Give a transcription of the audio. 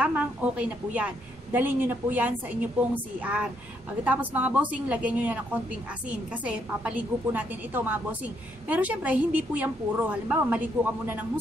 Lamang, okay na po yan. Dalhin nyo na po yan sa inyo pong CR. Pagkatapos mga bossing, lagyan nyo yan ng konting asin kasi papaligo po natin ito mga bossing. Pero syempre, hindi po yan puro. Halimbawa, maligo ka muna ng